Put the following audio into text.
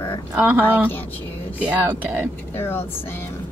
I can't choose. Yeah, okay. They're all the same.